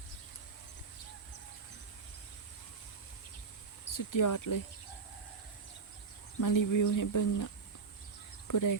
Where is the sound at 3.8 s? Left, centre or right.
Left.